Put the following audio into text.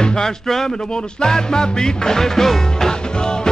Guitar strumming, I wanna slide my feet, so let's go.